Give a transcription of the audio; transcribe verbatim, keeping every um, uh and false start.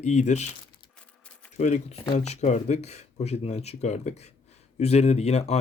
İyidir. Şöyle kutusundan çıkardık. Poşetinden çıkardık. Üzerinde de yine